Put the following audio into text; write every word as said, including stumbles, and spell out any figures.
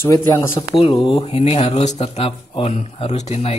Switch yang kesepuluh ini harus tetap on, harus dinaikkan.